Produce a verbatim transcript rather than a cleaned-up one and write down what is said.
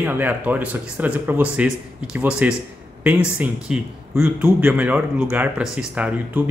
Aleatório, só quis trazer para vocês e que vocês pensem que o YouTube é o melhor lugar para se estar. O YouTube.